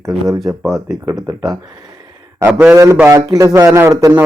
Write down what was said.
Chicken കറി ചപ്പാത്തിക്ക് എടുത്തിട്ടാ. അപ്പോൾ ഏതായാലും ബാക്കിയുള്ള സാധനം അവിടെ തന്നെ.